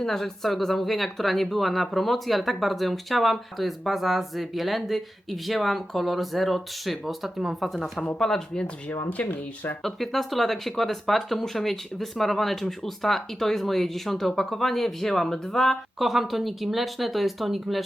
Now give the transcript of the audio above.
Jedyna rzecz z całego zamówienia, która nie była na promocji, ale tak bardzo ją chciałam, to jest baza z Bielendy i wzięłam kolor 03, bo ostatnio mam fazę na samoopalacz, więc wzięłam ciemniejsze. Od 15 lat jak się kładę spać, to muszę mieć wysmarowane czymś usta i to jest moje 10. opakowanie. Wzięłam dwa. Kocham toniki mleczne, to jest tonik mleczny.